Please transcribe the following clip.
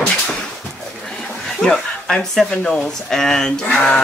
No, I'm Stefan Knowles, and